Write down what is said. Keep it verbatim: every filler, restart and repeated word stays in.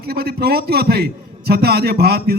આટલી બધી પ્રવૃત્તિઓ થઈ છતાં આજે ભારતની.